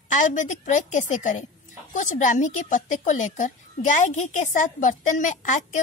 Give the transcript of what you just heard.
आयुर्वेदिक प्रयोग कैसे करें? कुछ ब्राह्मी के पत्ते को लेकर गाय घी के साथ बर्तन में आग के।